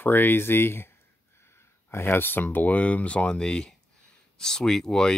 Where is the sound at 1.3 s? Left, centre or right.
Left.